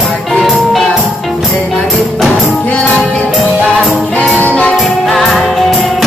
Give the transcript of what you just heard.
I get by? Can I get by? Can I get by? Can I get by?